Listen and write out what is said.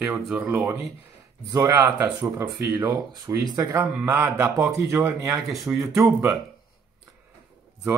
Zorloni, Zorata il suo profilo su Instagram, ma da pochi giorni anche su YouTube.